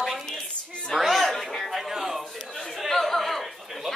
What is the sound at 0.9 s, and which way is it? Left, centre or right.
Chatter, centre.